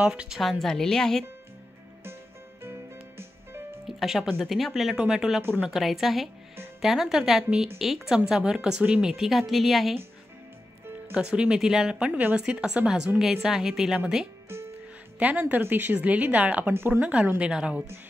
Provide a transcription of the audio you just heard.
Soft छान झालेले आहेत. अशा पद्धतीने आपल्याला टोमॅटोला पूर्ण करायचं आहे. त्यानंतर त्यात मी 1 चमचाभर कसुरी मेथी घातलेली आहे. कसुरी मेथीला पण व्यवस्थित असं भाजून घ्यायचं आहे तेलामध्ये. त्यानंतर ती शिजलेली डाळ आपण पूर्ण घालून देणार आहोत.